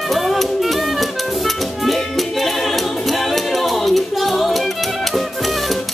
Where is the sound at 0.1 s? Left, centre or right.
Centre.